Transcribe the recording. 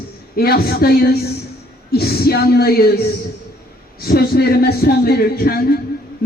Yastayız, isyandayız. Sözlerime son verirken.